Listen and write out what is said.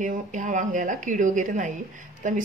ह्या वांग्याला कीड वगैरे नाही. आता मी